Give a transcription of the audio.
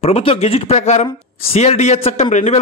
ప్రభుత్వ గెజిట్ ప్రకారం సిఆర్డీఏ చట్టం 2000.